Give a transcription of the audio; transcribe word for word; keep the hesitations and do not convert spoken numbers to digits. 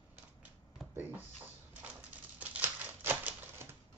Base.